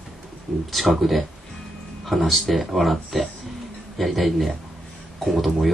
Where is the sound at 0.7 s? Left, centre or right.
Centre.